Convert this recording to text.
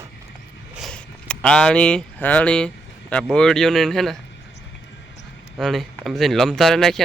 આણી આણી આ બોરડીઓને છે ને આણી આ બધી લમધારે નાખ્યા.